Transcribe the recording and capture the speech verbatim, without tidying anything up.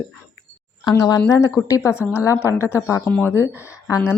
அங்கே வந்து அந்த குட்டி பசங்கள்லாம் பண்ணுறத பார்க்கும்போது அங்கே.